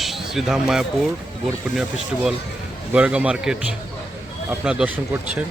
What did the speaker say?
Sridham Mayapur Gaura Purnima festival Gauranga market আপনারা দর্শন করছেন।